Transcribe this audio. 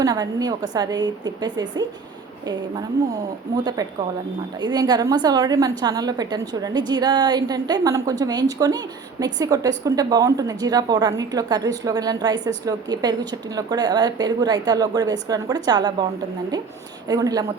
అవన్నీ ఒకసారి తిప్పేసేసి మనము మూత పెట్టుకోవాలన్నమాట. ఇది నేను గరం మసాలా ఆల్రెడీ మన ఛానల్లో పెట్టాను చూడండి. జీరా ఏంటంటే మనం కొంచెం వేయించుకొని మిక్సీ కొట్టేసుకుంటే బాగుంటుంది. జీరా పౌడర్ అన్నింటిలో, కర్రీస్లో, ఇలాంటి రైసెస్లోకి, పెరుగు చట్నీలో కూడా, పెరుగు రైతాలో కూడా వేసుకోవడానికి కూడా చాలా బాగుంటుందండి. ఇదిగోండి ఇలా.